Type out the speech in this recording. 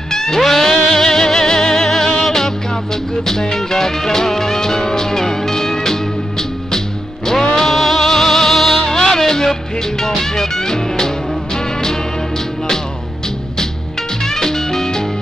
Well, I've count the good things I've done. Oh, and your pity won't help me none. No.